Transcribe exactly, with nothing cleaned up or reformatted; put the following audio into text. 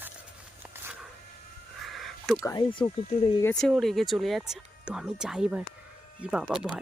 তো গাইস, ও কিন্তু রেগে গেছে, ও রেগে চলে যাচ্ছে। তো আমি যাই এবার। ই বাবা, ভয়।